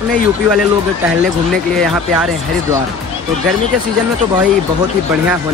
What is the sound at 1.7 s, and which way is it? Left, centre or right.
Speech, centre.